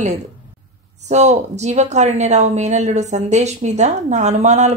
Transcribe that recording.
లేదు. సో జీవకారుణ్యరావు మేనల్లుడు సందేశ్ మీద నా అనుమానాలు.